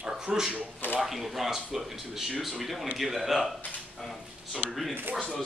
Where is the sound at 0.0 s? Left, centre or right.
Centre.